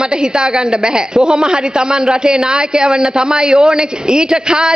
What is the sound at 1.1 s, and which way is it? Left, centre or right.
A man's voice, centre.